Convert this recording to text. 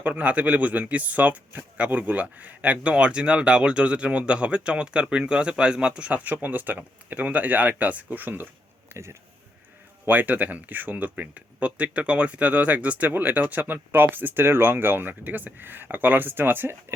আপনি হাতে পেলে বুঝবেন কি সফট কাপড়গুলা, একদম অরিজিনাল ডাবল জর্জেটের মধ্যে হবে, চমৎকার প্রিন্ট করা আছে। প্রাইস মাত্র 750 টাকা। এটার মধ্যে এই যে আরেকটা আছে খুব সুন্দর, এই যে হোয়াইটটা দেখেন কি সুন্দর প্রিন্ট, প্রত্যেকটা কমর ফিতা দেওয়া আছে, অ্যাডজাস্টেবল। এটা হচ্ছে আপনার টপস স্টাইলের লং গাউন আর কি, ঠিক আছে। আর কলার সিস্টেম আছে।